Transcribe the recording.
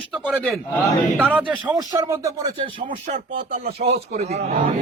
করে দেন। তারা যে সমস্যার মধ্যে পড়েছে সমস্যার পথ আল্লাহ সহজ করে দিন।